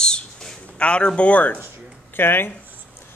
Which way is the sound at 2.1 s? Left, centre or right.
Left.